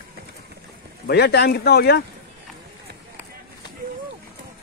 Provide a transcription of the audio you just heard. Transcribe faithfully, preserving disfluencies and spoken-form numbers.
भैया टाइम कितना हो गया?